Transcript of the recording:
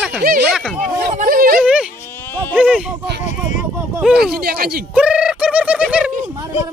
Belakang, di belakang. Kancing dia, kancing. Kur, kur, kur, kur, kur.